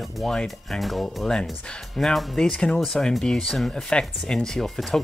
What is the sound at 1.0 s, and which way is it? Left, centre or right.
Speech, centre.